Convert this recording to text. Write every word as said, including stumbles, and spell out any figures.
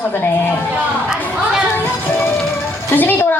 그래. 조심히 돌아.